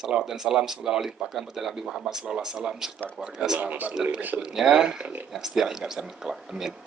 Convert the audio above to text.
Salawat dan salam semoga Allah limpahkan pada Nabi Muhammad SAW serta keluarga, sahabat dan pengikutnya yang setia hingga zaman kelak. Amin.